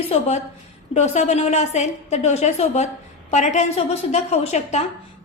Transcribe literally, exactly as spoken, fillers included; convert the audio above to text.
सोबत डोसा बनवला असेल तर डोशासोबत, पराठ्यांसोबत सुद्धा खाऊ शकता.